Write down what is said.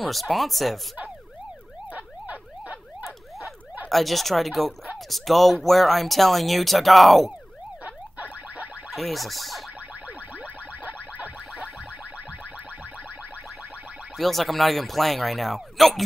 Responsive. I just tried to go. Just go where I'm telling you to go! Jesus. Feels like I'm not even playing right now. No, you.